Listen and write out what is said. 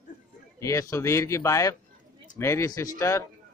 ये सुधीर की वाइफ, मेरी सिस्टर।